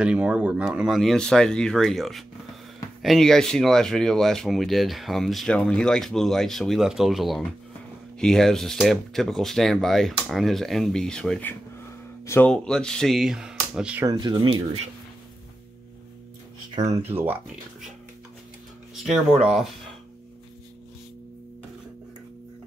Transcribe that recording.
Anymore. We're mounting them on the inside of these radios. And you guys seen the last video, the last one we did. This gentleman, he likes blue lights, so we left those alone. He has the typical standby on his NB switch. So let's see. Let's turn to the meters. Let's turn to the watt meters. Steerboard off.